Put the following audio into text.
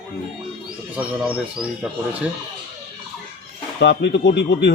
তো প্রশাসন আমাদের সহযোগিতা করেছে। তো আপনি তো কোটিপতি।